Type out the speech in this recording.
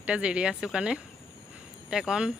একটা জেডি আছে ওখানে। তো এখন।